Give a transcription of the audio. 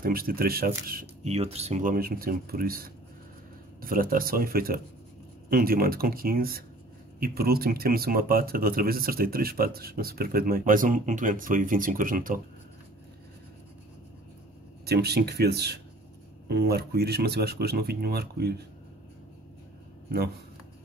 Temos de ter 3 chaves e outro símbolo ao mesmo tempo, por isso deverá estar só a enfeitar. Um diamante com 15. E por último temos uma pata, da outra vez acertei 3 patas no Super Pé de Meio. Mais um doente, foi 25 euros no total. Temos 5 vezes um arco-íris, mas eu acho que hoje não vi nenhum arco-íris. Não.